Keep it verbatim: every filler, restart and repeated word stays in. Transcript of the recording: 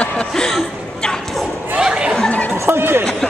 Okay.